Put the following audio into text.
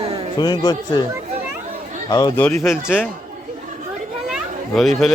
Swimming করছে, আর ও দড়ি ফেলছে, দড়ি ফেলে।